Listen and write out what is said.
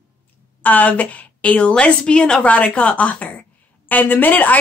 of a lesbian erotica author. And the minute I